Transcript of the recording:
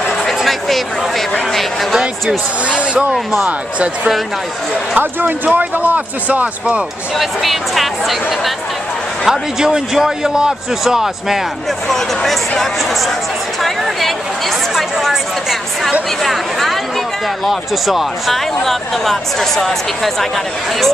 It's my favorite, favorite thing. The Thank you really so much. That's very nice of you. How'd you enjoy the lobster sauce, folks? It was fantastic. The best I've How did you enjoy your lobster sauce, man? Wonderful, the best lobster sauce. This entire event, this by far is the best. I will be back. I'll be back. Love that lobster sauce. I love the lobster sauce because I got a piece.